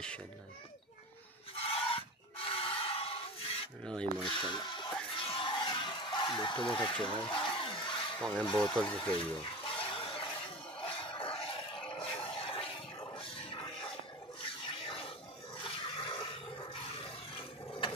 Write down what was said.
ماشاءاللہ۔ لو جی ماشاءاللہ۔ موٹا موٹا چوا ہے، بھاویں بوتل چ چوئی ہو۔